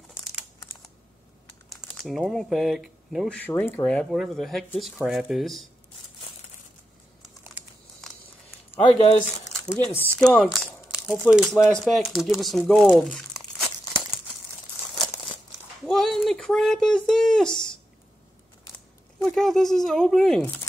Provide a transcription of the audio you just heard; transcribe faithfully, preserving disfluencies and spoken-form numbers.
It's a normal pack. No shrink wrap, whatever the heck this crap is. All right, guys, we're getting skunked. Hopefully this last pack can give us some gold. What in the crap is this? Look how this is opening.